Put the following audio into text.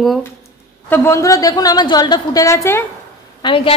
তো বন্ধুরা দেখুন আমার জলটা ফুটে গেছে, আমি গ্যাস।